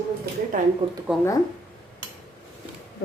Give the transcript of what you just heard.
ஊறத்துக்கு time கொடுத்துக்கோங்க.